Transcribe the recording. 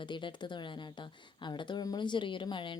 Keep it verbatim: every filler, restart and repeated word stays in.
ഭഗവതിയുടെ അടുത്ത് തൊഴാനാട്ടോ. അവിടെ തൊഴുമ്പോഴും ചെറിയൊരു മഴ.